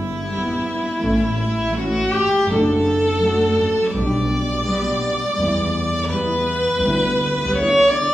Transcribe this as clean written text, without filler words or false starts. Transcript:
(no speech)